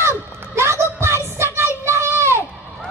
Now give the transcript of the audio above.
લાગુ પાડી શકાય નહીં.